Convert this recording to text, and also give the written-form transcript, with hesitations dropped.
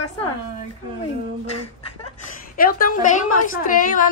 Ai, caramba. Eu também mostrei lá.